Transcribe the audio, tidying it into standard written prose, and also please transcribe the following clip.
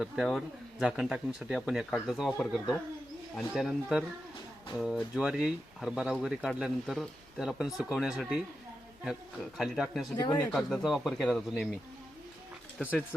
तर त्यावर झाकण टाकण्यासाठी आपण या कागदाचा वापर करतो. आणि त्यानंतर ज्वारी, हरभरा वगैरे काढल्यानंतर त्याला पण सुकवण्यासाठी, ह्या खाली टाकण्यासाठी पण या कागदाचा वापर केला जातो नेहमी. तसेच.